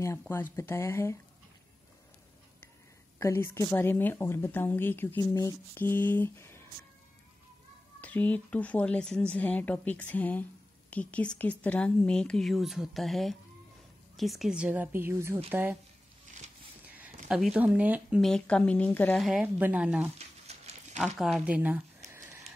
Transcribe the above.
आपको आज बताया है। कल इसके बारे में और बताऊंगी, क्योंकि मेक की 3 to 4 lessons हैं, टॉपिक्स हैं कि किस किस तरह मेक यूज़ होता है, किस किस जगह पे यूज़ होता है। अभी तो हमने मेक का मीनिंग करा है बनाना, आकार देना।